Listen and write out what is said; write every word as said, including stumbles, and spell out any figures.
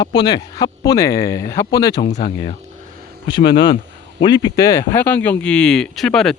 핫보네, 핫보네, 핫보네 정상이에요. 보시면은 올림픽 때 활강 경기 출발했.